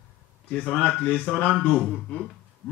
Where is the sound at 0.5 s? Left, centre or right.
Left.